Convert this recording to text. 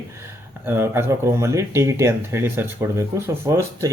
ಅಥವಾ ಕ್ರೋಮಲ್ಲಿ TET ಅಂತ ಹೇಳಿ ಸರ್ಚ್ ಕೊಡಬೇಕು. So first.